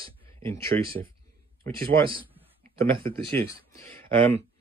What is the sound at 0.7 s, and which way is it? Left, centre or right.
Speech, right.